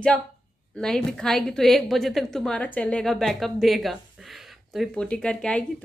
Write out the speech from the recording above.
जाओ, नहीं भी खाएगी तो 1 बजे तक तुम्हारा चलेगा, बैकअप देगा। तो ये पोटी करके आएगी।